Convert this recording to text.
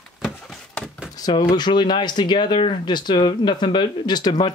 So it looks really nice together. Just nothing but just a bunch